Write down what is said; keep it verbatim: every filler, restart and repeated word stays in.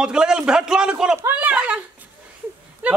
पहुँच गेल, भेटलो ने कोनो। हां ले ले।